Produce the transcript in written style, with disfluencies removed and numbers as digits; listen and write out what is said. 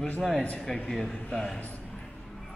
Вы знаете, какие это таинства.